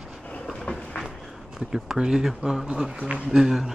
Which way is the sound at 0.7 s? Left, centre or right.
Left.